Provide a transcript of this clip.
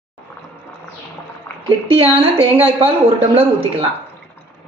கெட்டியான தேங்காய் பால் 1 டம்ளர் ஊற்றிக்கலாம்.